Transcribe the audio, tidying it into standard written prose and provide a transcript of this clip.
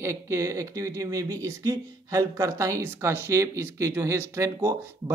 Activity में भी इसकी हेल्प करता है, इसका शेप, इसके जो है स्ट्रेंथ को।